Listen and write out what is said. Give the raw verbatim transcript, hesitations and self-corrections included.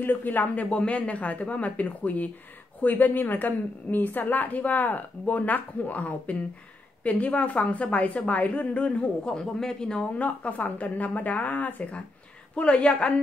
ลึกพิล้ำในบ่แม่นนะคะแต่ว่ามันเป็นคุยคุยแบบนี้มันก็มีสาระที่ว่าบ่นักหัวเฮาเป็นเป็นที่ว่าฟังสบายสบายรื่นรื่นหูของพ่อแม่พี่น้องเนาะก็ฟังกันธรรมดาสิค่ะผู้เราอยากอัน